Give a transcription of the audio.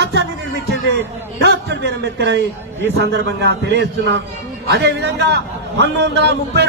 రాజ్యాన్ని నిర్మించింది doctor BR Ambedkar అని ఈ సందర్భంగా తెలియజేస్తున్నాం. అదే విధంగా 1930.